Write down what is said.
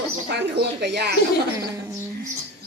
บ่ฟังความก็ยากเนาะ